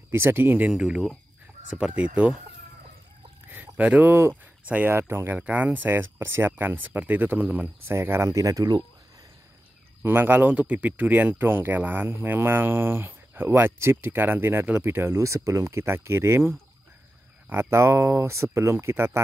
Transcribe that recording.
Bisa diinden dulu seperti itu. Baru saya dongkelkan, saya persiapkan seperti itu teman-teman. Saya karantina dulu. Memang kalau untuk bibit durian dongkelan memang wajib dikarantina terlebih dahulu sebelum kita kirim atau sebelum kita